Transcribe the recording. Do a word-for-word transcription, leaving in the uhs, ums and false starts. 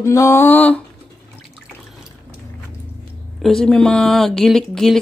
No. Kasi may mga gilik-gilik.